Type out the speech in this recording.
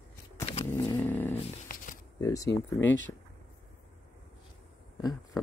And there's the information. From